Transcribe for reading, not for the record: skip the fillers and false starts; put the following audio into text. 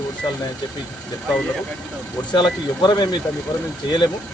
వర్షాలు ఉన్నాయని చెప్పి చెప్తా ఉన్నారు. వర్షాలకి ఎవరమేమి దాన్ని ఎవరమేమి చేయలేము.